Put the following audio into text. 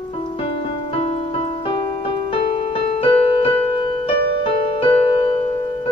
(no speech)